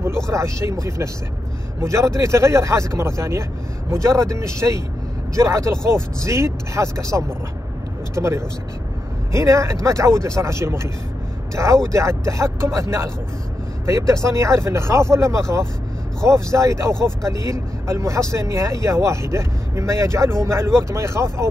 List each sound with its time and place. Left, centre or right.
0.0 s speech: right